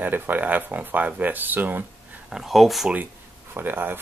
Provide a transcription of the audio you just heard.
Added for the iPhone 5S soon, and hopefully for the